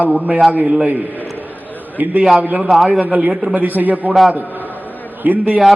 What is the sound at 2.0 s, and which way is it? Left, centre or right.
A man's voice, right.